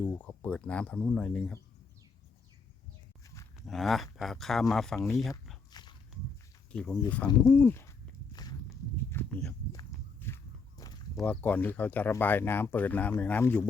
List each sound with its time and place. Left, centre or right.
0.2 s speech: centre
3.7 s speech: centre
5.7 s dog: centre
6.7 s speech: centre
7.4 s walk: centre